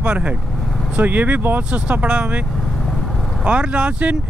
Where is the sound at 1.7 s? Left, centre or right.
Right.